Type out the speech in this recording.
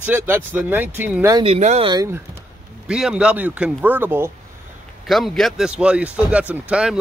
That's it. That's the 1999 BMW convertible. Come get this while you still got some time.